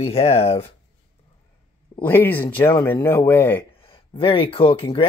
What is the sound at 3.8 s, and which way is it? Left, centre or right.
Speech, left.